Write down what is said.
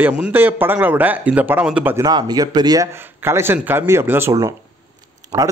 முந்தைய படங்களை விட இந்த படம் வந்து பார்த்தீங்கன்னா மிகப்பெரிய கலெக்ஷன் கம்மி அப்படின்னு தான் சொல்லணும்.